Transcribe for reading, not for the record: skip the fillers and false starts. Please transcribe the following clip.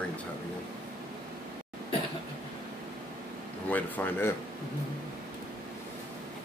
Brains out again. One way to find out.